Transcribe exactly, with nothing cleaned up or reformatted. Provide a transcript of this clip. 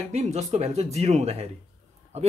राखिदिउँ जसको भ्यालु चाहिँ जिरो हुँदाखेरि। अब।